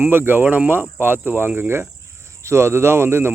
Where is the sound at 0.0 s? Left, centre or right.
Right.